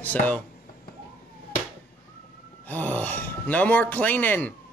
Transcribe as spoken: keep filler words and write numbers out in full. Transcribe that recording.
So, oh, no more cleaning.